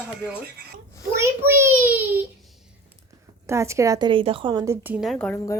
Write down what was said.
হবে ওর। পুই পুই। তো আজকে রাতের এই দেখো আমাদের ডিনার, গরম গরম।